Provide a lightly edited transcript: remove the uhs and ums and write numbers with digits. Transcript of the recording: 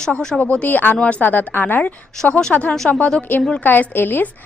সহসভাপতি আনোয়ার সাদাত আনার, সহ সাধারণ সম্পাদক ইমরুল কায়েস এলিস,